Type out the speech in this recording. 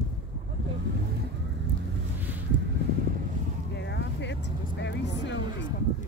Get off it very slowly.